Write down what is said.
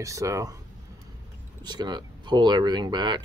So I'm just gonna pull everything back.